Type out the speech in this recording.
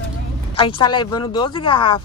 A gente tá levando 12 garrafas.